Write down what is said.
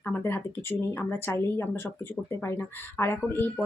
আমাদের হাতে কিছুই নেই, আমরা চাইলেই আমরা সব কিছু করতে পারি না। আর এখন এই।